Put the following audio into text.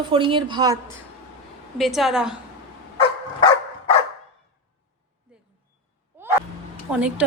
ফড়িংয়ের ভাত, বেচারা। অনেকটা।